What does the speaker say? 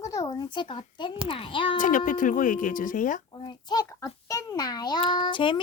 친구들 오늘 책 어땠나요? 책 옆에 들고 얘기해 주세요. 오늘 책 어땠나요? 재미.